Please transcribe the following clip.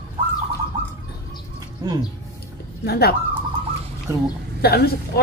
Mantap. Seru.